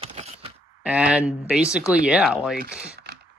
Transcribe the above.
And basically, yeah, like,